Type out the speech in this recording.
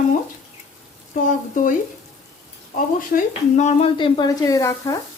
চামচ টক দই, অবশ্যই নর্মাল টেম্পারেচারে রাখা।